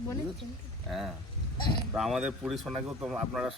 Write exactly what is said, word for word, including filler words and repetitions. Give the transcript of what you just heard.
হ্যাঁ, তো আমাদের পরিসোনাকেও তো আপনারা।